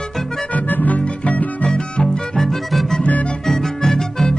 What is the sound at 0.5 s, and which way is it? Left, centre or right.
Music, left.